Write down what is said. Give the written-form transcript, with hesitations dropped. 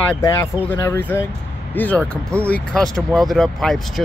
Baffled and everything. These are completely custom welded up pipes just